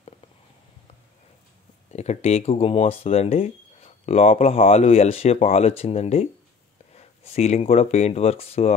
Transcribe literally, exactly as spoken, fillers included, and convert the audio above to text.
ఇక్కడ టేకు గుమ్మం వస్తుందండి. లోపల hall L shape hall వచ్చిందండి. సీలింగ్ కూడా పెయింట్ వర్క్స్.